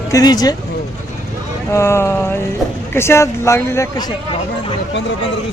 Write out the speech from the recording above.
तिन्हीचे कशा लागलेल्या, कशा? 15-15.